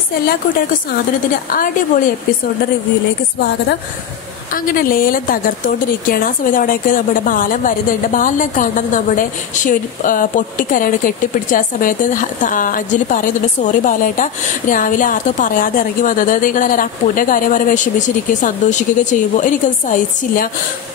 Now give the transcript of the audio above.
എല്ലാ കൂട്ടുകാർക്കും സാധനത്തിന്റെ അടിപൊളി എപ്പിസോഡിന്റെ റിവ്യൂയിലേക്ക് സ്വാഗതം. അങ്ങനെ ലേലം തകർത്തോണ്ടിരിക്കുകയാണ്. ആ സമയത്ത് അവിടേക്ക് നമ്മുടെ ബാലൻ വരുന്നുണ്ട്. ബാലനെ കാണുന്നത് നമ്മുടെ ശിവൻ പൊട്ടിക്കരയാണ് കെട്ടിപ്പിടിച്ച. ആ സമയത്ത് അഞ്ജലി പറയുന്നുണ്ട്, സോറി ബാലേട്ട, രാവിലെ ആർക്കും പറയാതെ ഇറങ്ങി വന്നത്, നിങ്ങളെല്ലാവരും അപ്പൂന്റെ കാര്യം വരെ വിഷമിച്ചിരിക്കുക സന്തോഷിക്കുകയൊക്കെ ചെയ്യുമ്പോൾ എനിക്കത് സഹിച്ചില്ല.